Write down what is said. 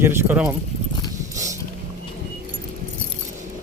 Geri çıkaramam.